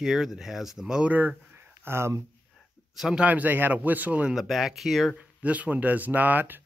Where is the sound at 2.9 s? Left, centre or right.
Centre.